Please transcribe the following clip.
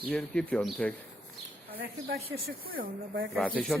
Wielki Piątek. Ale chyba się szykują, no bo jakaś dziewczyna.